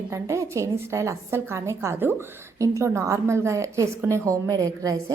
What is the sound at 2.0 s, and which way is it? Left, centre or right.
Speech, right.